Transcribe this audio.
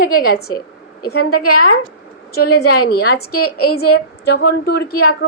থেকে গেছে, এখান থেকে আর চলে যায়নি। আজকে এই যে যখন তুর্কি আক্রমণ।